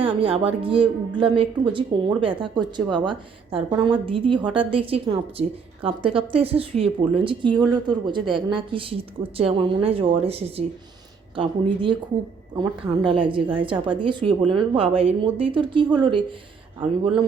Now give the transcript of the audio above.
আমি আবার গিয়ে উঠলাম একটু, বলছি কোমর ব্যথা করছে বাবা। তারপর আমার দিদি হঠাৎ দেখছি কাঁপছে, কাঁপতে কাঁপতে এসে শুয়ে পড়লো। বলছি কী হলো তোর? বলছে দেখ না কি শীত করছে, আমার মনে হয় জ্বর এসেছে, কাঁপুনি দিয়ে খুব আমার ঠান্ডা লাগছে, গায়ে চাপা দিয়ে শুয়ে পড়লাম। বাবা এর মধ্যেই তোর কী হলো রে? আমি বললাম।